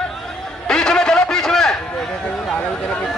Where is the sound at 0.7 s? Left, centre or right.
Centre.